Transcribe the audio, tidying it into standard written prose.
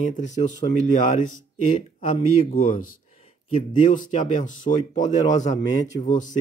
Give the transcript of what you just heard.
Entre seus familiares e amigos. Que Deus te abençoe poderosamente, você.